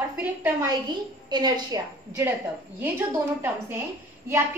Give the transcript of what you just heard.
और फिर एक टर्म आएगी इनर्शिया, जड़त्व। ये जो दोनों टर्म्स हैं ये आपकी।